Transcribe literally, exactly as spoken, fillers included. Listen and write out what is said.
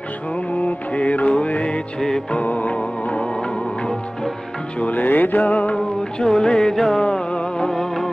সম্মুখে রয়েছে পথ, চলে যাও চলে যাও।